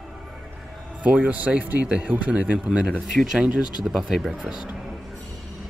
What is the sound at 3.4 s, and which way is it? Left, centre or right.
Speech, centre.